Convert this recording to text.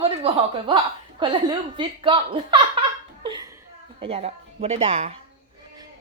บ่ได้บอกข่อยว่าข่อยละลืมปิดกล้อง ก็อย่าดอกบ่ได้ด่า